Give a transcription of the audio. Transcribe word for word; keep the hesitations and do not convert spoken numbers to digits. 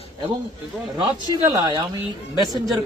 এবং রাত্রিবেলায় আমি মেসেঞ্জার।